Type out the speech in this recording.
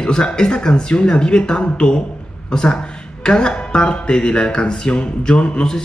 O sea, esta canción la vive tanto. O sea, cada parte de la canción, yo no sé.